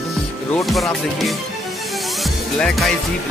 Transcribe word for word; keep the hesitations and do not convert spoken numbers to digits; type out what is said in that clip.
Road पर आप देखिए ब्लैक आइस ही।